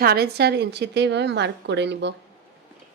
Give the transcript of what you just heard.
4.5 ইঞ্চিতে এভাবে মার্ক করে নিব।